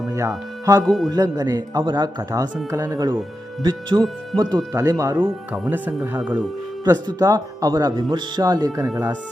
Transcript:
ಸಮಯ ಹಾಗೂ ಉಲ್ಲಂಘನೆ ಅವರ ಕಥಾ ಸಂಕಲನಗಳು, ಬಿಚ್ಚು ಮತ್ತು ತಲೆಮಾರು ಕವನ ಸಂಗ್ರಹಗಳು. ಪ್ರಸ್ತುತ ಅವರ ವಿಮರ್ಶಾ ಲೇಖನಗಳ.